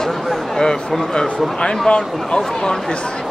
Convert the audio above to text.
Vom Einbauen und Aufbauen ist